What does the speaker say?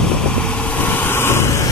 (no speech)